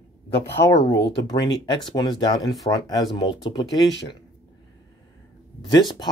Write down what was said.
the power rule to bring the exponents down in front as multiplication. This